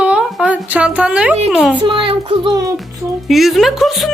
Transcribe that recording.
Ay, çantanda yok mu? İsmail okulda unuttum. Yüzme kursu.